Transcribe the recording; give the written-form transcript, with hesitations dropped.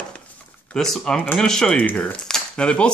This, I'm going to show you here. Now they both